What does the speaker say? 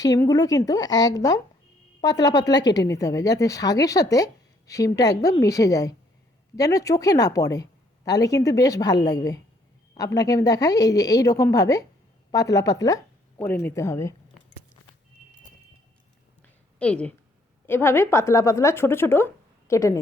শিমগুলো কিন্তু একদম পাতলা পাতলা কেটে নিতে হবে, যাতে শাকের সাথে শিমটা একদম মিশে যায়, যেন চোখে না পড়ে, তাহলে কিন্তু বেশ ভালো লাগবে। আপনাকে আমি দেখাই, এই যে এই রকমভাবে পাতলা পাতলা করে নিতে হবে। এই যে এভাবে পাতলা পাতলা ছোট ছোট কেটে নিতে।